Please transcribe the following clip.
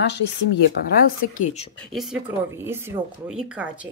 Нашей семье понравился кетчуп. И свекрови, и свекру, и Кате.